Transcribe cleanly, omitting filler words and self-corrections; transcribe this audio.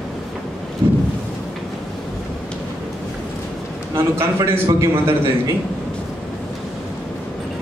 ನಾನು ಕಾನ್ಫಿಡೆನ್ಸ್ ಬಗ್ಗೆ ಮಾತಾಡ್ತಾ ಇದ್ದೀನಿ.